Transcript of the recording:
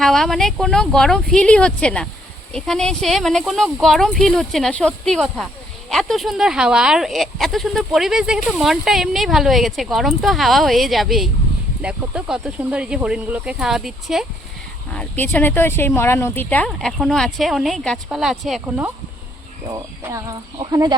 হাওয়া, মানে কোনো গরম ফিলই হচ্ছে না এখানে এসে, মানে কোনো গরম ফিল হচ্ছে না, সত্যি কথা। এত সুন্দর হাওয়া আর এত সুন্দর পরিবেশ দেখে তো মনটা এমনিই ভালো হয়ে গেছে, গরম তো হাওয়া হয়ে যাবেই। দেখো তো কত সুন্দর এই যে হরিণগুলোকে খাওয়া দিচ্ছে। আর পেছনে তো সেই মরা নদীটা এখনও আছে, অনেক গাছপালা আছে এখনও। তো ওখানে।